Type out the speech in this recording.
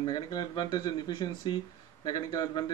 Mechanical advantage and efficiency, mechanical advantage.